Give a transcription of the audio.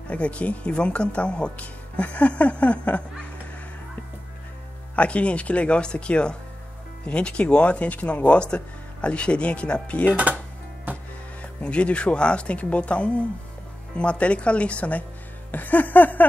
Pega aqui e vamos cantar um rock. Aqui, gente, que legal isso aqui, ó. Tem gente que gosta, tem gente que não gosta. A lixeirinha aqui na pia. Um dia de churrasco tem que botar uma telecaliça, né?